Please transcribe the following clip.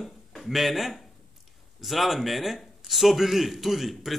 mene so bili tudi.